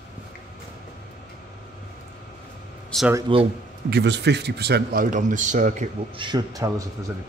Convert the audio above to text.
So it will give us 50% load on this circuit, which should tell us if there's any